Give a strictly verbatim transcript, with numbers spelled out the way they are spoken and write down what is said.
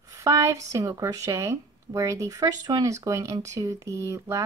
Five single crochet, where the first one is going into the last.